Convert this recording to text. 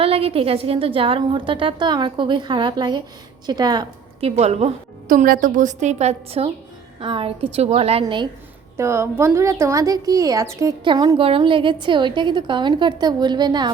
লাগে ঠিক আছে, কিন্তু যাওয়ার মুহূর্তটা তো আমার খুবই খারাপ লাগে, সেটা কি বলবো, তোমরা তো বুঝতেই পারছো, আর কিছু বলার নেই। তো বন্ধুরা, তোমাদের কি আজকে কেমন গরম লেগেছে ওইটা কিন্তু কমেন্ট করতে ভুলবে না।